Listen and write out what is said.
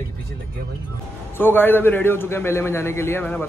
पीछे लग गया भाई। सो गाइस अभी रेडी हो चुके हैं मेले में जाने के लिए। मैंने।